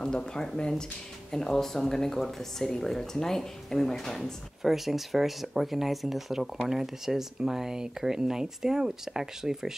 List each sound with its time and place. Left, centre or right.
0.0 s speech: centre